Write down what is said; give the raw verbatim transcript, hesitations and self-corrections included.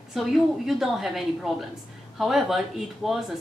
So you, you don't have any problems. However, it was a